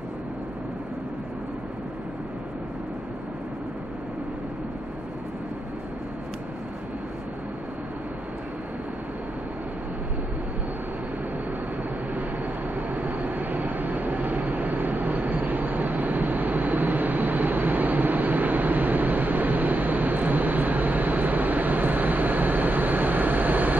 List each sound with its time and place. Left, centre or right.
12.7 s vehicle: right